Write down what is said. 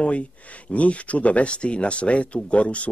Moj, njih ću dovesti na svetu goru.